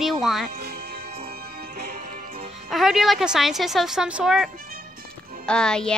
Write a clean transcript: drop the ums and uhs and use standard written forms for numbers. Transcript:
Do you want? I heard you're like a scientist of some sort. Yeah.